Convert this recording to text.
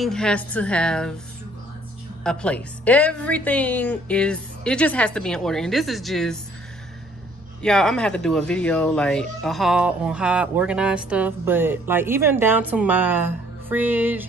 Has to have a place. Everything is, it just has to be in order. And this is just, you all, I'm going to have to do a video, like a haul on how I organize stuff. But even down to my fridge.